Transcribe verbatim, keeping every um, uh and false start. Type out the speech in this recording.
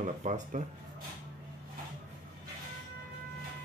La pasta.